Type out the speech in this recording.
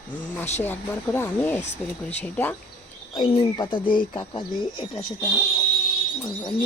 মাসে একবার করে আমি স্প্রে করি। সেটা ওই নিম পাতা দিই, কাকা দিই, এটা সেটা।